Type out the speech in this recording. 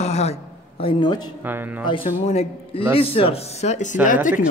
هاي ال notch. هاي ال notch. هاي يسمونه lesser sciatic.